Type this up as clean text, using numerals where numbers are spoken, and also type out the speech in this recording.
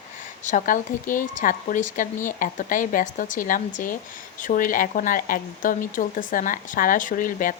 সকাল থেকেই ছাদ পরিষ্কার নিয়ে এতটাই ব্যস্ত ছিলাম যে শরীর এখন আর একদমই চলতেছে না, সারা শরীর ব্যথা।